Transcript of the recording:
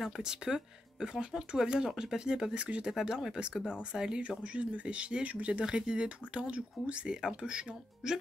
Un petit peu. Franchement, tout va bien, genre j'ai pas fini pas parce que j'étais pas bien, mais parce que ben ça allait, genre juste me fait chier, je suis obligée de réviser tout le temps, du coup c'est un peu chiant. Je